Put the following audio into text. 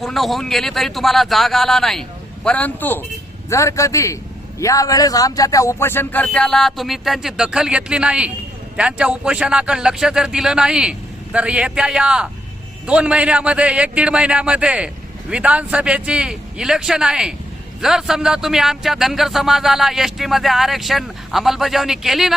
पूर्ण होऊन गेली तरी तुम्हाला जाग आला नाही. परंतु जर कधी यावेळेस आमच्या त्या उपोषणकर्त्याला तुम्ही त्यांची दखल घेतली नाही, त्यांच्या उपोषणाकडे लक्ष जर दिलं नाही, तर येत्या या 2 महिन्यामध्ये, 1-1.5 महिन्यामध्ये विधानसभेची इलेक्शन आहे. जर समजा तुम्ही आमच्या धनगर समाजाला ST मध्ये आरक्षण अंमलबजावणी केली नाही.